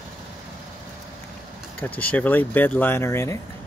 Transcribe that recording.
Got the Chevrolet bed liner in it.